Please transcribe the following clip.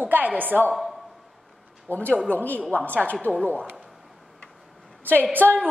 盖的时候，我们就容易往下去堕落啊。所以真如。